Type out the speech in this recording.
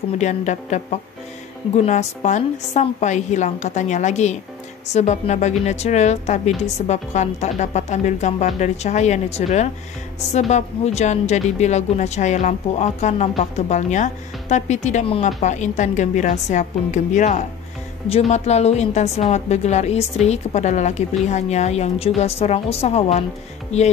Kemudian dapat guna span sampai hilang, katanya lagi. Sebab nak bagi natural, tapi disebabkan tak dapat ambil gambar dari cahaya natural sebab hujan, jadi bila guna cahaya lampu akan nampak tebalnya, tapi tidak mengapa, Intan gembira, saya pun gembira. Jumat lalu, Intan Selamat bergelar isteri kepada lelaki pilihannya yang juga seorang usahawan, iaitu.